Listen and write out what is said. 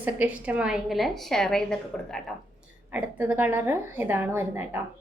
ഒക്കെ ഇഷ്ടമായെങ്കിൽ ഷെയർ ചെയ്തൊക്കെ കൊടുക്കാം കേട്ടോ. അടുത്തത് കളറ് ഇതാണ് വരുന്നത് കേട്ടോ.